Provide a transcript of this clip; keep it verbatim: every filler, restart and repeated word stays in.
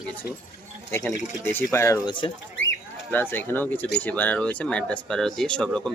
কিছু এখানে কিছু দেশি পায়রা রয়েছে, প্লাস এখানেও কিছু দেশি পায়রা রয়েছে, ম্যাড্রাস পায়রা দিয়ে সব রকম।